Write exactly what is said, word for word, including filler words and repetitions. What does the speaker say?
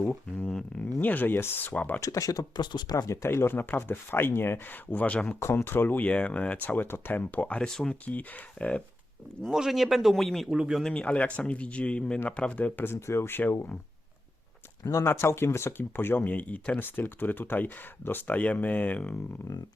Nie, że jest słaba, czyta się to po prostu sprawnie. Taylor naprawdę fajnie, uważam, kontroluje całe to tempo, a rysunki może nie będą moimi ulubionymi, ale jak sami widzimy, naprawdę prezentują się no, na całkiem wysokim poziomie i ten styl, który tutaj dostajemy,